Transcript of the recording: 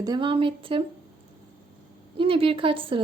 Devam ettim. Yine birkaç sıra.